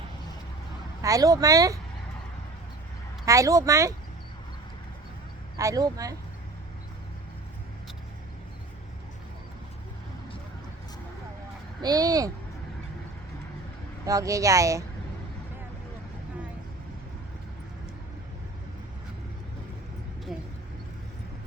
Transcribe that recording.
ถ่ายรูปไหม ถ่ายรูปไหม ถ่ายรูปไหม นี่ ดอกใหญ่ๆ นี่